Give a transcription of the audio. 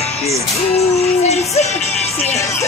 Here.